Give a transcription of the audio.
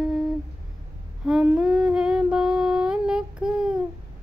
हम हैं बालक।